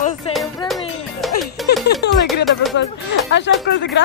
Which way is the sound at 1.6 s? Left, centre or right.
Centre.